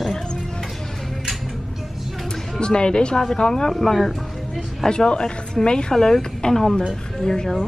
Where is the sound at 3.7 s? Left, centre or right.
Centre.